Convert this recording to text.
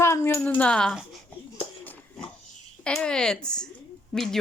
Kamyonuna. Evet. Video.